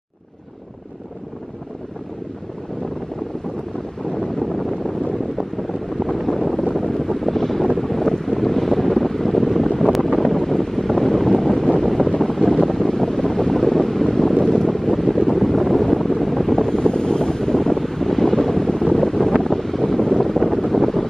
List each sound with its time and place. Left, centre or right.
4.1 s wind noise: centre
6.1 s wind noise: centre
13.2 s wind: centre
15.3 s wind noise: centre
16.7 s wind noise: left
20.1 s boat: centre